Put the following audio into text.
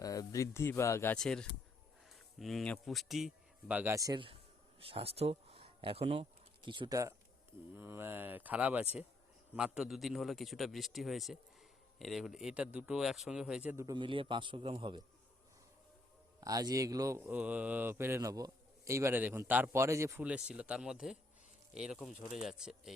বৃদ্ধি বা গাছের পুষ্টি বা গাছের স্বাস্থ্য এখনও কিছুটা খারাপ আছে। মাত্র দুদিন হলো কিছুটা বৃষ্টি হয়েছে। এই দেখুন, এটা দুটো একসঙ্গে হয়েছে, দুটো মিলিয়ে 500 গ্রাম হবে। আজই এগুলো পেরে নেবো। এইবারে দেখুন, তারপরে যে ফুল এসেছিলো তার মধ্যে এইরকম ঝরে যাচ্ছে। এই।